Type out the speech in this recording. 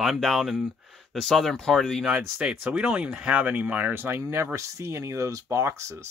I'm down in the southern part of the United States, so we don't even have any Meijer's, and I never see any of those boxes.